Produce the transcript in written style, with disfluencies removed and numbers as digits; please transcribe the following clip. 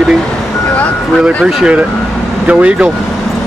You're welcome. Really appreciate it. Go Eagle.